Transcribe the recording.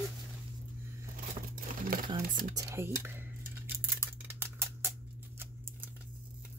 Let me find some tape.